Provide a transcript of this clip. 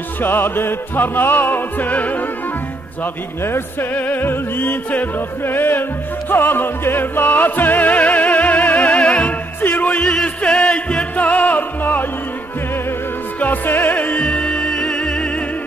Շատ է դառնացել, ծաղիկներս էլ ինձ է տխրել, համընկեր լացել, սիրուհիս թե ետ դառնայիր քեզ կասեի։